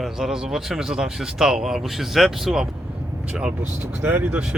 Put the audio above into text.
Zaraz zobaczymy, co tam się stało. Albo się zepsuł, albo stuknęli do siebie.